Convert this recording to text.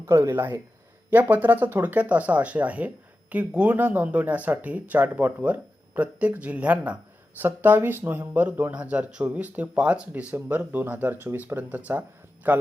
कळवलेला आहे. या पत्राचा थोडक्यात असा आशय आहे की गुण नोंदवण्यासाठी चॅटबॉटवर प्रत्येक जिल्ह्यांना 27 नोव्हेंबर 2024 ते 5 डिसेंबर 2024पर्यंतचा.